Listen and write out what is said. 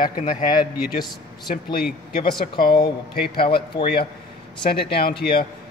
Back in the head, you just simply give us a call, we'll PayPal it for you, send it down to you.